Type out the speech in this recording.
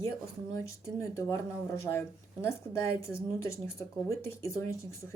Є основною частиною товарного врожаю. Вона складається з внутрішніх соковитих і зовнішніх сухих.